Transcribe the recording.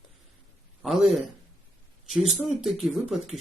Але чи існують такі випадки,